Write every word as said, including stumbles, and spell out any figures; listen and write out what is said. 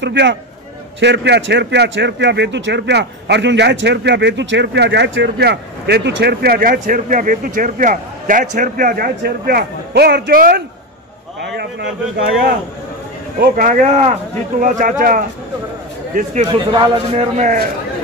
रुपया, छह रुपया, छह रुपया, छह रुपया बेतू छह रुपया अर्जुन जाए छह रुपया बेतू छह रुपया जाए छह रुपया बेतू छह रुपया जाए छह रुपया बेतू छह रुपया जाए छह रुपया जाए छह रुपया। ओ अर्जुन कहाँ गया अपना अर्जुन, कहाँ गया? ओ कहाँ गया जीतू का चाचा जिसके ससुराल अजमेर में।